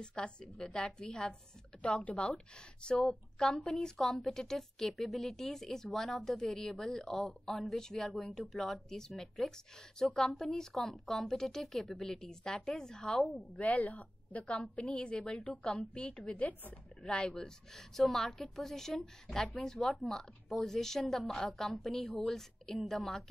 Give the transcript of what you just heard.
That we have talked about. So company's competitive capabilities is one of the variable on which we are going to plot these metrics. So company's competitive capabilities, that is how well the company is able to compete with its rivals. So market position, that means what position the company holds in the market.